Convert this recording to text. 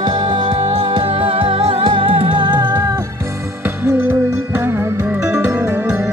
눈.